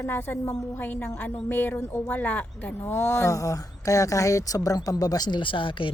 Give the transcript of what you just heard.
Naranasan mamuhay ng ano, meron o wala, ganon. Oo. Kaya kahit sobrang pambabash nila sa akin,